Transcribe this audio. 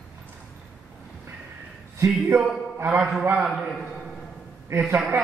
Siguió a Bayo Vales, esa gran